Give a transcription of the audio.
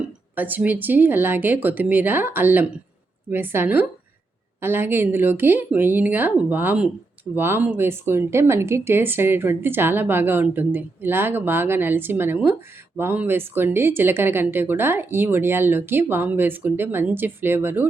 పచ్చిమిర్చి, అలాగే కొత్తిమీర, అల్లం వేసాను. అలాగే ఇందులోకి మెయిన్గా వాము వేసుకుంటే మనకి టేస్ట్ అనేటువంటిది చాలా బాగా ఉంటుంది. ఇలాగ బాగా నలిచి మనము వాము వేసుకోండి. జీలకర్ర కంటే కూడా ఈ వడియాల్లోకి వాము వేసుకుంటే మంచి ఫ్లేవరు.